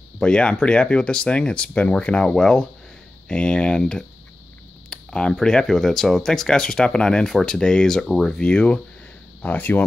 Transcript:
But yeah, I'm pretty happy with this thing. It's been working out well, and I'm pretty happy with it. So thanks guys for stopping on in for today's review. If you want